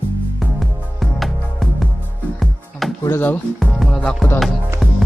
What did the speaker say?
आपण पुढे जाऊ, तुम्हाला दाखवतो अजून.